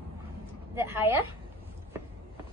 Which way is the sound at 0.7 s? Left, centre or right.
Centre.